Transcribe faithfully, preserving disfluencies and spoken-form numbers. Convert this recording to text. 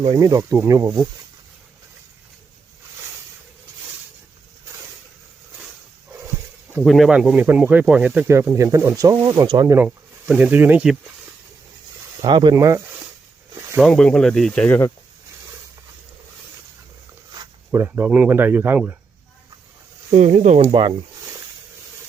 ลอยมีดอกตูมอยู่บ่บุ เพิ่นแม่บ้านผมนี่เพิ่นบ่เคยพ้อเห็ดจักเทื่อเพิ่นเห็นเพิ่นอ่อนซ้อนอ่อนซ้อนพี่น้องเพิ่นเห็นแต่อยู่ในคลิป พาเพิ่นมา ลองเบิ่งเพิ่นละดีใจก็ครับ พุ่นน่ะดอกหนึงเพิ่นได้อยู่ทางพุ่นน่ะ เออนี่ดอกบานๆ